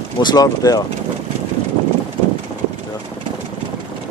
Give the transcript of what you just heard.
Mod slottet der. Ja.